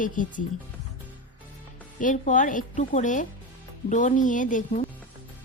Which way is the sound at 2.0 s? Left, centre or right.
Left.